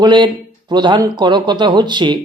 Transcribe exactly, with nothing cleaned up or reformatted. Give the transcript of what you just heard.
মঙ্গলের প্রধান করকতা হচ্ছে।